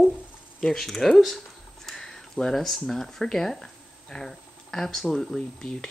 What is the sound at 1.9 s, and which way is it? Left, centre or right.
Speech, centre.